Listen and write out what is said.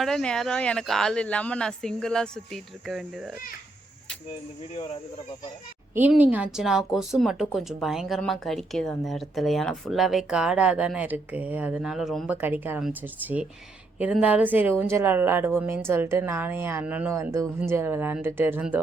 நேரம் எனக்கு ஆள் இல்லாமல் நான் சிங்கிளாக சுற்றிட்டு இருக்க வேண்டியதாக இருக்குது. இந்த வீடியோ ராஜேந்திரா பாப்பாரா? ஈவினிங் ஆச்சுன்னா கொசு மட்டும் கொஞ்சம் பயங்கரமாக கடிக்குது அந்த இடத்துல. ஏன்னா ஃபுல்லாகவே காடாக தானே இருக்குது, அதனால ரொம்ப கடிக்க ஆரம்பிச்சிருச்சு. இருந்தாலும் சரி ஊஞ்சல் விளாடுவோமேன்னு சொல்லிட்டு நானும் என் அண்ணனும் வந்து ஊஞ்சல் விளாண்டுட்டு இருந்தோம்.